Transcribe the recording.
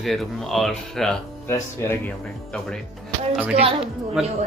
Room और press वगैरह किए हमने कपड़े। अभी।